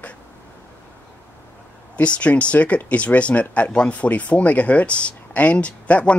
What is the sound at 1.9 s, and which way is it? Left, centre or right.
Speech, left.